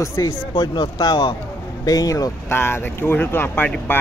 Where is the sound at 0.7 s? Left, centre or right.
Left.